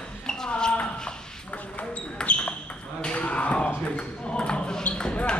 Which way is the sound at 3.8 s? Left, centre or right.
Left.